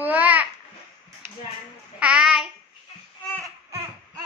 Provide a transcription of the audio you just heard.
Hi.